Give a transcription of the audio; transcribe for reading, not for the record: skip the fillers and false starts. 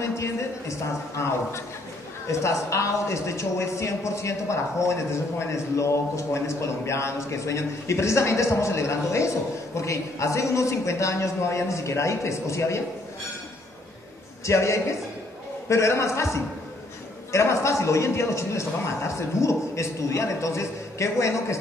Entiendes, estás out. Estás out, este show es 100% para jóvenes, de esos jóvenes locos, jóvenes colombianos que sueñan. Y precisamente estamos celebrando eso, porque hace unos 50 años no había ni siquiera ICFES, ¿o sí había? ¿Sí había ICFES? Pero era más fácil. Era más fácil. Hoy en día los chinos les toca matarse duro, estudiar. Entonces, qué bueno que